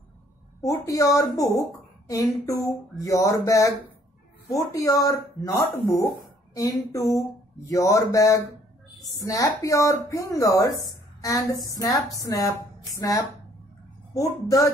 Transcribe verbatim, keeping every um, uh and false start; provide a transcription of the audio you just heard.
Put your book into your bag. Put your notebook into your bag. Snap your fingers and snap, snap, snap. Put the